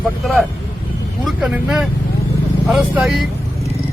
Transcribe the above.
பக்கத்துல குறுக்க நின்று அரெஸ்ட் ஆகி.